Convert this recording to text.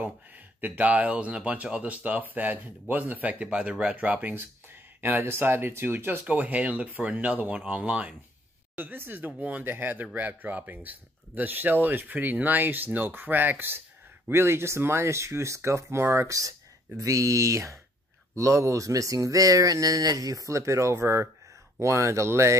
The dials and a bunch of other stuff that wasn't affected by the rat droppings. And I decided to just go ahead and look for another one online. So this is the one that had the rat droppings. The shell is pretty nice, no cracks. Really just a minus few scuff marks. The logo's missing there, and then as you flip it over, one of the legs.